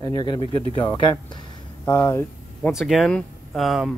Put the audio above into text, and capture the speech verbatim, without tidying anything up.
and you're gonna be good to go, okay? Uh, once again, um,